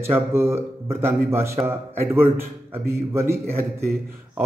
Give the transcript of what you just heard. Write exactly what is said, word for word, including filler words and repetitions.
जब बरतानवी बादशाह एडवर्ड अभी वली अहद थे।